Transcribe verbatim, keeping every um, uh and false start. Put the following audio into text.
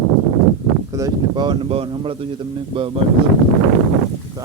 કદાચ ને પાવન બાવન સંભળાતું છે તમને. બાટું.